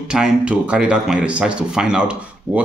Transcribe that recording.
Time to carry out my research to find out what